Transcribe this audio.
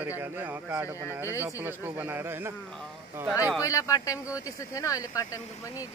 तरिकाले कार्ड बनाएर जब प्लसको बनाएर हैन। पहिला पार्ट टाइमको त्यस्तो थिएन, अहिले पार्ट टाइमको पनि।